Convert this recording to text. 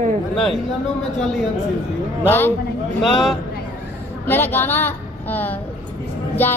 नहीं। मिलनों में चली शिल्पी। ना ना। मेरा गाना जा।